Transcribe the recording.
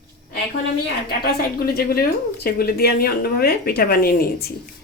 এখন আমি আর কাটা সাইডগুলো যেগুলো সেগুলো দিয়ে আমি অন্যভাবে পিঠা বানিয়ে নিয়েছি।